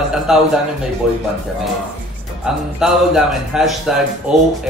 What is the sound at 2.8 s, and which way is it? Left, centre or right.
A man's voice, centre.